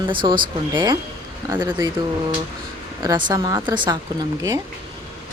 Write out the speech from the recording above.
ಸೋಸ್ಕೊಂಡೆ. ಅದರದ್ದು ಇದು ರಸ ಮಾತ್ರ ಸಾಕು ನಮಗೆ.